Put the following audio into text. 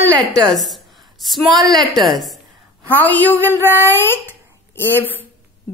Letters, small letters. How you will write? If.